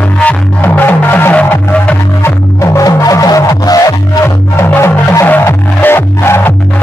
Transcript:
(no speech)